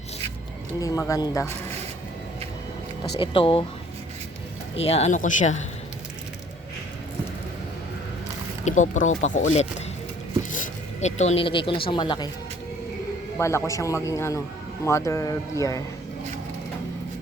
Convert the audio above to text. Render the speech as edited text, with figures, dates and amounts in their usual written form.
Hindi maganda. Tapos ito, iaano ko siya. Ipopropa ko ulit. Ito, nilagay ko na sa malaki. Bala ko siyang maging ano, mother beer.